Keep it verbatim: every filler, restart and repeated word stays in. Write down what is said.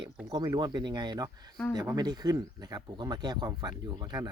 ผมก็ไม่รู้ว่ามันเป็นยังไงเนาะแต่ว่าไม่ได้ขึ้นนะครับ ผมก็มาแก้ความฝันอยู่บางท่าน